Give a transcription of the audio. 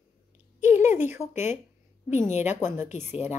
Y le dijo que viniera cuando quisiera.